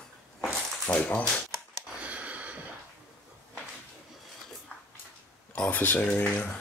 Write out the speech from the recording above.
Light off. Office area.